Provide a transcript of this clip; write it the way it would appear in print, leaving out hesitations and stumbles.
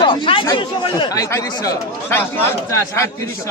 3700, 50, 3800।